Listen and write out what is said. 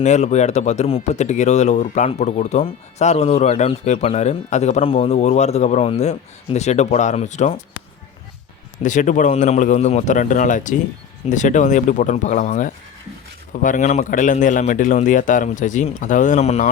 நேரில் போய் இடத்த பார்த்துட்டு 38க்கு 20 ஒரு பிளான் போட்டு கொடுத்தோம். சார் வந்து ஒரு அட்வான்ஸ் பே பண்ணார். அதுக்கப்புறம் நம்ம வந்து ஒரு வாரத்துக்கு அப்புறம் வந்து இந்த ஷெட்டை போட ஆரம்பிச்சிட்டோம். இந்த ஷெட்டு போட வந்து நம்மளுக்கு வந்து மொத்தம் 2 நாள் ஆச்சு. இந்த ஷெட்டை வந்து எப்படி போட்டோன்னு பார்க்கலாம் வாங்க. இப்போ பாருங்கள், நம்ம கடையிலேருந்து எல்லா மெட்டீரியலும் வந்து ஏற்ற ஆரம்பிச்சாச்சு. அதாவது நம்ம